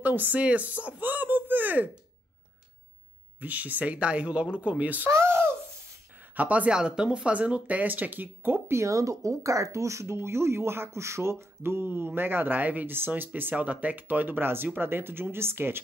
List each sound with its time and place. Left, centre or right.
0.0 s speech: right
3.3 s speech: right
5.1 s a sound: right
6.3 s speech: right
6.7 s speech: centre; by 8.7 s right
8.7 s speech: right
10.1 s speech: right